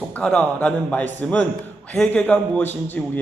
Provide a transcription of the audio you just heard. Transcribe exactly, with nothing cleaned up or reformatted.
속하라라는 말씀은 회개가 무엇인지 우리.